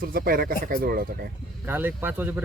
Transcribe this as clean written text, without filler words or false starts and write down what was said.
तुमचा पायरा कसा काय जोडला होता काय? काल एक 5 वाजेपर्यंत.